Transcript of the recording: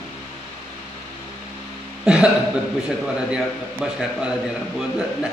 Bir bo'shatib yuboradigan, boshqa qilib oladigan bo'ldi.